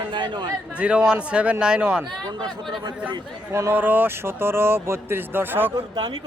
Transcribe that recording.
01791 151732। দর্শক।